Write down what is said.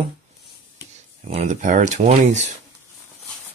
And one of the Power 20s.